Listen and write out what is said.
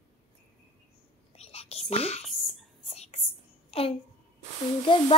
Six. Six. And goodbye.